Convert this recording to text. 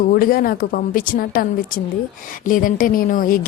తోడుగా నాకు పంపించినట్టు అనిపించింది. లేదంటే నేను ఈ